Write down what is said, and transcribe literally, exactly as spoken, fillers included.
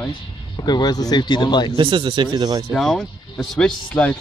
Okay, where's the safety device? This is the safety device. Down the switch slightly.